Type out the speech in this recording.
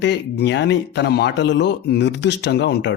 జ్ఞాని తన మాటలలో నిర్దుష్టంగా ఉంటాడు.